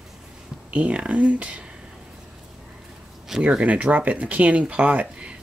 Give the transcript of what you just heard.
And we are going to drop it in the canning pot.